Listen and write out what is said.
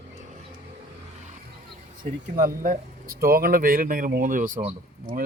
ശരിക്കും നല്ല സ്ട്രോങ്ങുള്ള വെയിലുണ്ടെങ്കിൽ 3 ദിവസം കൊണ്ട്. 3.